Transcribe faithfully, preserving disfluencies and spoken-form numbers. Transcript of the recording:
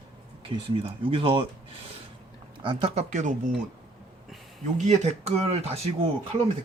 이렇게 있습니다. 여기서 안타깝게도 뭐 여기에 댓글을 다시고 칼럼에.